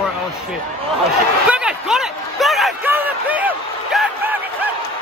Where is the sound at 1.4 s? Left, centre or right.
Centre.